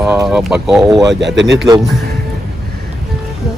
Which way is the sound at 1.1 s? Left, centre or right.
Right.